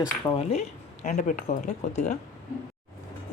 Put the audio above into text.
చేసుకోవాలి, ఎండబెట్టుకోవాలి కొద్దిగా.